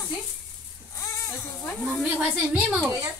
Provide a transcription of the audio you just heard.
Sí. Eso es bueno. No, mijo, ese es mismo.